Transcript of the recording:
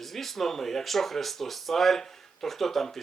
Звісно, ми. Якщо Христос цар, то хто там?